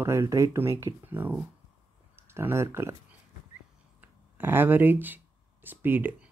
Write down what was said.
I will try to make it now another color. Average speed.